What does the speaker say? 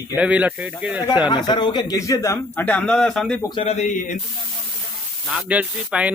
అంటే వీళ్ళ చేతికి తెలుస్తుంది అన్నట్టు. సరే, ఓకే, గెస్ చేద్దాం. అంటే అందాజ సందీప్, ఒకసారి అది ఎంత ఉందని అనుకుంటున్నా? నాకు తెలిసి పైన.